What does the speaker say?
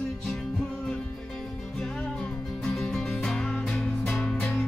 Since you put me down,